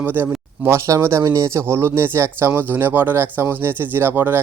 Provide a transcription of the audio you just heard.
মধ্যে আমি নিয়েছি হলুদ নিয়েছি 1 চামচ, ধনিয়া পাউডার 1 চামচ নিয়েছি, জিরা পাউডার।